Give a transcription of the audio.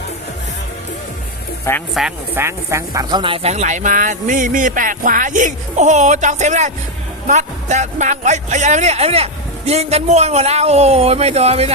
แฟงแฟงแฟงแฟงตัดเข้าในแฟงไหลมา มีแปะขวายิงโอ้โหจองเซฟไม่ได้ น็อตจะบังไอ้อะไรเนี่ยอะไรเนี่ยยิงกันมั่วไปหมดแล้วโอ้ยไม่โดนไม่